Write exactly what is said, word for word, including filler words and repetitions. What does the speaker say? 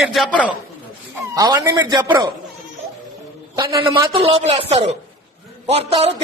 మీరు చెప్పరు, అవన్నీ మీరు చెప్పరు. కానీ నన్ను మాత్రం లోపలేస్తారు, కొడతారు.